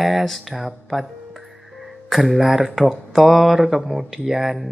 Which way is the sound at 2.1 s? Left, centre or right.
Centre.